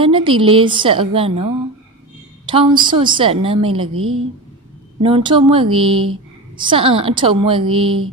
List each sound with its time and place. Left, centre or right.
0.0 s a woman's voice: centre
3.9 s a woman's voice: right
5.0 s a woman's voice: centre